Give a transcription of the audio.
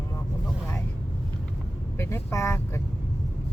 หมอกมันลงหลาย เป็นในป่าก็